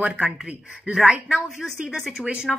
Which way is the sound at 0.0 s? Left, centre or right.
Right.